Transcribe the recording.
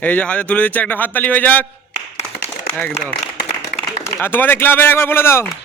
এই যে হাতে তুলে দিচ্ছে, একটা হাততালি হয়ে যাক একদম। আর তোমাদের ক্লাবের একবার বলে দাও।